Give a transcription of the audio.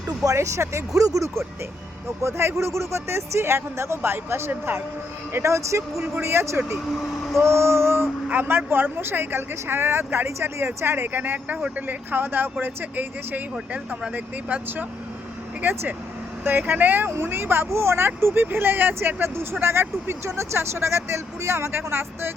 একটু বরের সাথে ঘুরু ঘুরু করতে। তো কোথায় ঘুরু ঘুরু করতে এসেছি এখন দেখো বাইপাসের ধার, এটা হচ্ছে কুলগড়িয়া চটি। তো আমার বরমশাই কালকে সারা রাত গাড়ি চালিয়েছে, আর এখানে একটা হোটেলে খাওয়া দাওয়া করেছে। এই যে সেই হোটেল তোমরা দেখতেই পাচ্ছ, ঠিক আছে। তো এখানে উনি বাবু ওনার টুপি ফেলে গেছে, একটা 200 টাকার টুপির জন্য 400 টাকা তেল পুড়িয়ে আমাকে এখন আসতে হয়েছে।